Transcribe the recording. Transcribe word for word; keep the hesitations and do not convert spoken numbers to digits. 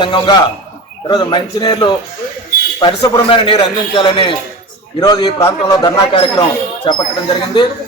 సంఘంగా ఈరోజు మంచినీళ్ళు, పరిశుభ్రమైన నీరు అందించాలని ఈరోజు ఈ ప్రాంతంలో ధర్నా కార్యక్రమం చేపట్టడం జరిగింది.